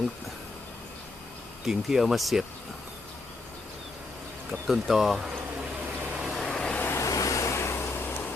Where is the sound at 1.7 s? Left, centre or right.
Centre.